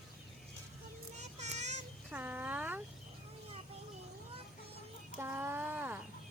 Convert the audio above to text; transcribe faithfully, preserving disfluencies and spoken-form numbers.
คุณแม่ปาม ขา อยากไปหูวัวกิน จ้า